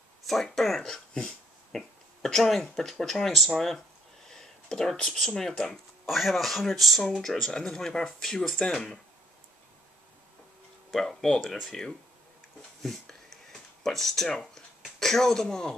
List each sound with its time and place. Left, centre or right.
0.3 s speech: centre
0.9 s dog: centre
2.2 s speech: centre
7.5 s speech: centre
10.9 s speech: centre
12.8 s a sound: centre
15.0 s speech: centre